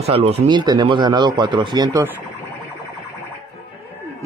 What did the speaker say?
A los 1000, tenemos ganado 400.